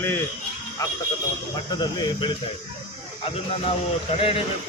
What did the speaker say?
ಆಗ್ತಕ್ಕಂಥ ಒಂದು ಮಟ್ಟದಲ್ಲಿ ಬೆಳೀತಾ ಇದೆ. ಅದನ್ನು ನಾವು ತಡೆ ಹಿಡಿಬೇಕು.